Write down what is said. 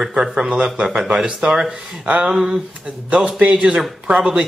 Third card from the left, clarified by the Star. Those pages are probably